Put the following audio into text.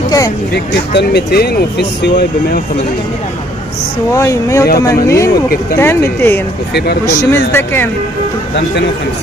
كام؟ في الكتان 200 وفي السواي ب 180. السواي 180 والكتان 200. وفي برضه والشميز ده كام؟ ده 250.